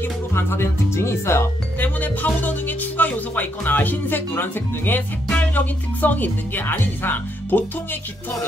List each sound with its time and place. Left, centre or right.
0.0 s speech: left
1.8 s speech: left